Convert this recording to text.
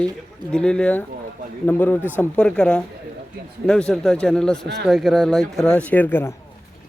दिलेल्या नंबरवरती संपर्क करा. न विसरता चॅनलला सबस्क्राईब करा, लाईक करा, शेअर करा.